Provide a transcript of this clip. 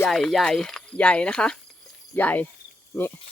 ญ่ใหญ่ใหญ่นะคะ ใหญ่ นี่